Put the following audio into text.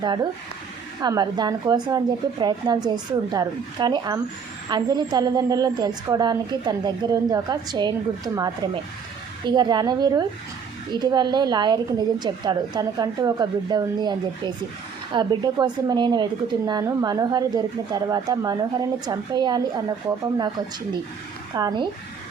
అమర్. దానికోసం అని చెప్పి ప్రయత్నాలు చేస్తూ ఉంటారు. కానీ అంజలి తల్లిదండ్రులను తెలుసుకోవడానికి తన దగ్గర ఉంది ఒక చైన్ గుర్తు మాత్రమే. ఇక రణవీరు ఇటీవలే లాయర్కి నిజం చెప్తాడు, తనకంటూ ఒక బిడ్డ ఉంది అని చెప్పేసి. ఆ బిడ్డ కోసమే నేను వెతుకుతున్నాను. మనోహరి దొరికిన తర్వాత మనోహరిని చంపేయాలి అన్న కోపం నాకు వచ్చింది. కానీ